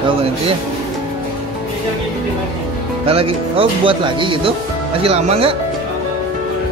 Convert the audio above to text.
Oh, nanti ya. Lagi, oh buat lagi gitu. Masih lama nggak?